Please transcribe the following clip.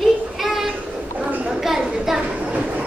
है।